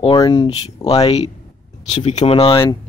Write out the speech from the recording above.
Orange light should be coming on.